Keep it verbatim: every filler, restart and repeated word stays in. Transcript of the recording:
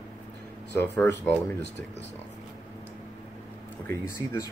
So first of all, let me just take this off. Okay, you see this